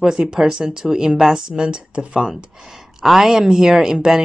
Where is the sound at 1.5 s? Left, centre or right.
Centre.